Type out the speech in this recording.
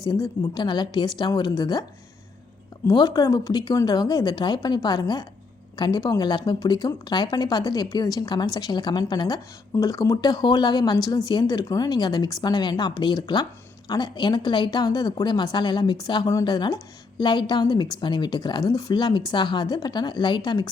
சேர்ந்து முட்டை நல்லா டேஸ்ட்டாகவும் இருந்தது. மோர் குழம்பு பிடிக்குன்றவங்க இதை ட்ரை பண்ணி பாருங்கள். கண்டிப்பாக உங்கள் எல்லாருக்குமே பிடிக்கும். ட்ரை பண்ணி பார்த்துட்டு எப்படி இருந்துச்சுன்னு கமெண்ட் செக்ஷனில் கமெண்ட் பண்ணுங்கள். உங்களுக்கு முட்டை ஹோலாகவே மஞ்சளும் சேர்ந்து இருக்கணும்னா நீங்கள் அதை மிக்ஸ் பண்ண வேண்டாம், அப்படியே இருக்கலாம். ஆனால் எனக்கு லைட்டாக வந்து அது கூட மசாலா எல்லாம் மிக்ஸ் ஆகணுன்றதுனால லைட்டாக வந்து மிக்ஸ் பண்ணி விட்டுக்கிறேன். அது வந்து ஃபுல்லாக மிக்ஸ் ஆகாது, பட் ஆனால் லைட்டாக மிக்ஸ்.